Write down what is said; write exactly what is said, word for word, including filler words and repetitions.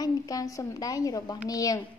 ការសម្ដែងរបស់នាង។